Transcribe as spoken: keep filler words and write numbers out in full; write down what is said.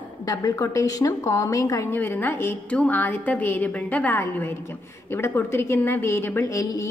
Double കൊട്ടേഷനും കോമയും കഴിഞ്ഞ് വരുന്ന ഏറ്റവും ആദ്യത്തെ വേരിയബിളിന്റെ വാല്യൂ ആയിരിക്കും. ഇവിടെ കൊടുത്തിരിക്കുന്ന variable L E.